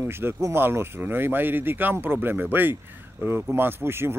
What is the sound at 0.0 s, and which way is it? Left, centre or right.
A man's voice, right.